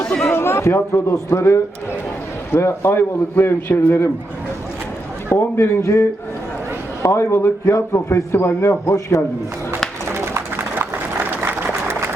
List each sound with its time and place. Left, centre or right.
0.3 s a man's voice: left
1.1 s a man's voice: left
5.3 s a man's voice: left
5.8 s a man's voice: left
8.9 s a man's voice: left
10.1 s a sound: right